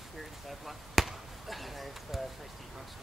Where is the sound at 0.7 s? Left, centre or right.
Centre.